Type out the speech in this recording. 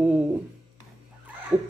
O